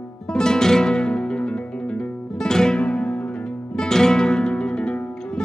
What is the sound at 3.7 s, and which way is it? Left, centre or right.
Music, centre.